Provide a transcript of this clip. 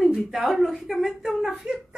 Invitados lógicamente a una fiesta.